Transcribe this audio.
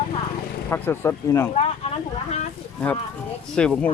ผักสดๆ พี่น้อง อันนั้นถุงละ 50 นะครับ ซื้อบักหุ่ง